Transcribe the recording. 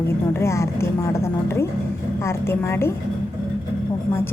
ಹೋಗಿದ್ದು ನೋಡ್ರಿ. ಆರತಿ ಮಾಡ್ದೆ ನೋಡ್ರಿ. ಆರತಿ ಮಾಡಿ ಕುಂಕುಮ.